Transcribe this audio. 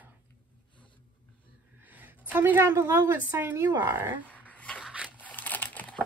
Tell me down below what sign you are.